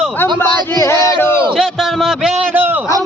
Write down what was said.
અંબાજી હેડો. ખેતરમાં ભેડો.